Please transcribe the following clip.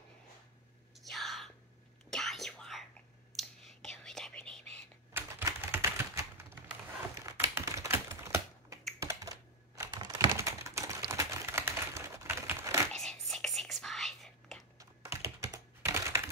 Yeah. Yeah, you are. Can we type your name in? Is it 665? Okay.